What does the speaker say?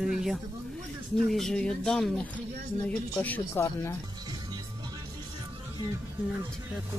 Не вижу ее данных, но юбка шикарная. Гляньте, какой.